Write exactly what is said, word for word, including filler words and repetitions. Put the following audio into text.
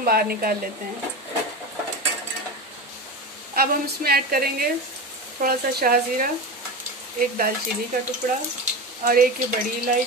बाहर निकाल लेते हैं। अब हम इसमें ऐड करेंगे थोड़ा सा शाहजीरा, एक दालचीनी का टुकड़ा और एक ही बड़ी इलायची।